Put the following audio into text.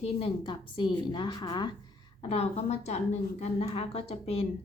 ที่ 1 กับ 4 นะคะ เราก็มาเจาะ1กันนะคะ ก็จะเป็น